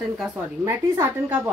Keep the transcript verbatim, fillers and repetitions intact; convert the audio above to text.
का, sorry मैटी satin का।